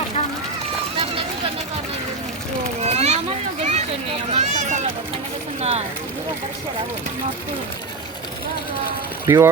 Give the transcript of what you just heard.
আমার।